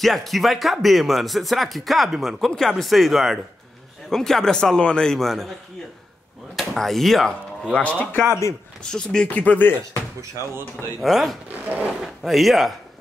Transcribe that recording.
Que aqui vai caber, mano. Será que cabe, mano? Como que abre isso aí, Eduardo? Como que abre essa lona aí, mano? Aí, ó. Eu acho que cabe, hein? Deixa eu subir aqui pra ver. Acho que puxar o outro daí. Hã? Aí, ó.